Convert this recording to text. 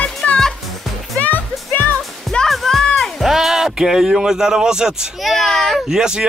Het maakt veel te veel lawaai. Oké jongens, nou dat was het. Ja. Jesse.